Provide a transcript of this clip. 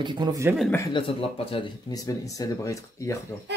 كيكونوا في جميع المحلات هاد la pâte هادي بالنسبة للإنسان اللي بغى ياخذوها.